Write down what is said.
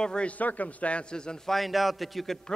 Over his circumstances and find out that you could